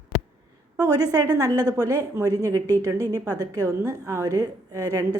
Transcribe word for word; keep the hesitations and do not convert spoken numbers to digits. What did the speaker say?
അപ്പോൾ ഒരു സൈഡ് നല്ലതുപോലെ മൊരിഞ്ഞ് കിട്ടിയിട്ടുണ്ട്. ഇനി പതുക്കെ ഒന്ന് ആ ഒരു രണ്ട്.